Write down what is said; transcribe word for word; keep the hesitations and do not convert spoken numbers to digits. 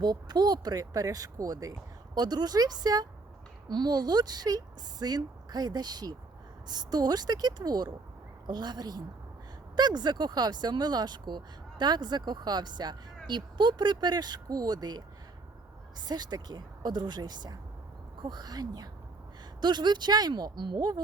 Бо попри перешкоди одружився молодший син Кайдашів з того ж таки твору Лаврін. Так закохався в Мелашку, так закохався і попри перешкоди все ж таки одружився. Кохання. Тож вивчаймо мову.